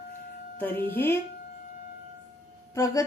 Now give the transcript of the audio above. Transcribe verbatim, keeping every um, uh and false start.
तरीही प्रगती.